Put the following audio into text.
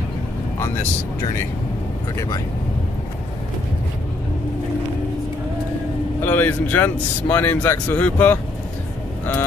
On this journey. Okay, bye. Hello ladies and gents, my name's Axel Hooper.